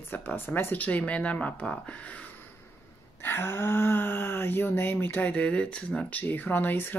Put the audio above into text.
Pa sa meseča imenama, pa you name it, I did it, znači hrono ishrana.